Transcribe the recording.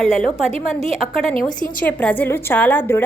వాళ్ళలో 10 మంది అక్కడ నివసించే ప్రజలు చాలా దృఢ.